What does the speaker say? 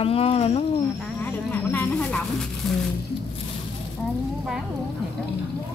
Ngon rồi nó ngon. Được mà bữa nay nó hơi lỏng. Ừ. Con muốn bán luôn thiệt á.